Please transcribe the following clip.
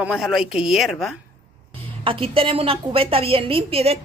Vamos a dejarlo ahí que hierva. Aquí tenemos una cubeta bien limpia y de